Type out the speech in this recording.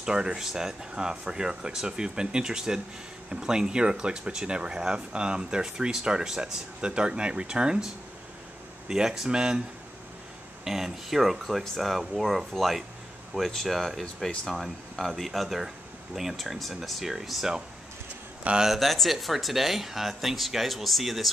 Starter set for HeroClix. So if you've been interested in playing HeroClix but you never have, there are three starter sets: The Dark Knight Returns, the X-Men, and HeroClix War of Light, which is based on the other Lanterns in the series. So that's it for today. Thanks, you guys. We'll see you this